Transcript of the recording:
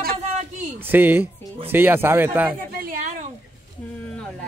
Pasado aquí? Sí, sí, ya sabe, está. ¿Por qué se pelearon? No, la